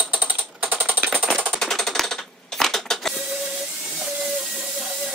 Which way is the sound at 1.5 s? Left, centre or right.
Centre.